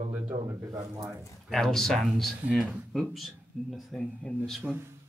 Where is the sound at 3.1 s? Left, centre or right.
Centre.